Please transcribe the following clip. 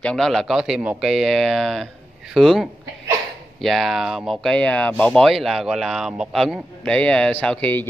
Trong đó là có thêm một cái phướng và một cái bảo bối là gọi là một ấn để sau khi.